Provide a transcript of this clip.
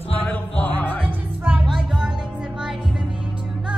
Idle fly. Religious right. Why, darlings, it might even be tonight.